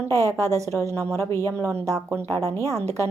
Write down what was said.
ఏకాదశి రోజున ముర బియ్యంలోని దాక్కుంటాడని, అందుకని.